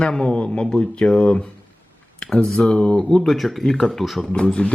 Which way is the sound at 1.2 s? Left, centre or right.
Left.